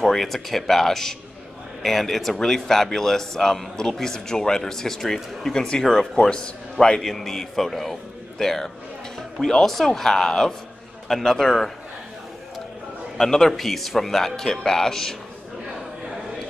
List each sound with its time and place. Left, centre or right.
0.0 s a man's voice: centre
7.0 s a man's voice: centre
13.2 s a man's voice: centre